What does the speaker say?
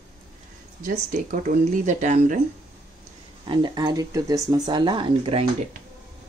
Just take out only the tamarind and add it to this masala and grind it.